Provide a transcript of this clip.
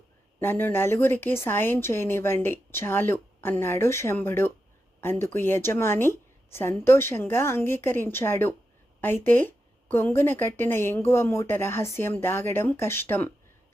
నన్ను నలుగురికి సాయం చేయనివ్వండి చాలు అన్నాడు శంభుడు. అందుకు యజమాని సంతోషంగా అంగీకరించాడు. అయితే కొంగున కట్టిన ఇంగువ మూట రహస్యం దాగడం కష్టం.